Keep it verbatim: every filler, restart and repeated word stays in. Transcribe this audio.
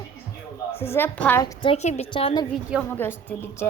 Size parktaki bir tane videomu göstereceğim.